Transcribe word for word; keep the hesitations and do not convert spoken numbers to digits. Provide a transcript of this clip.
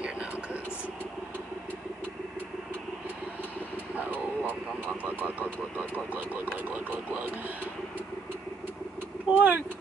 Here now, because. Work.